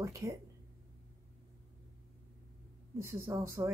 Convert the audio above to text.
This is also